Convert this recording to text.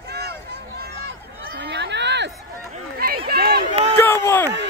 Good one!